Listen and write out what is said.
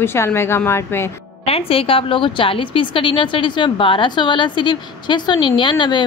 विशाल mega mart में। Friends एक आप लोगों को 40 पीस का डिनर सेट इसमें 1200 वाला सिर्फ 699।